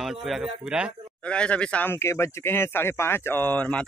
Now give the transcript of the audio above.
पूरा का पूरा। तो गाइस अभी शाम के बज चुके हैं 5:30 और माता।